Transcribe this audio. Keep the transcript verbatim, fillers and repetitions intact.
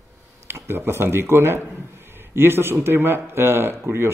La Plaza Andicona. Y esto es un tema eh, curioso.